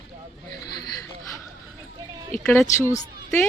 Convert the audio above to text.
ఇక్కడ చూస్తే.